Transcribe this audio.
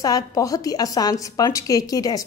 साथ बहुत ही आसान स्पंज केक की रेसिपी।